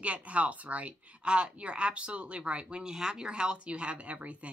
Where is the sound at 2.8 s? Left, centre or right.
Centre; by 4.4 s right.